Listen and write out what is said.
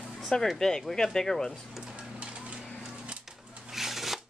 It's not very big. We got bigger ones.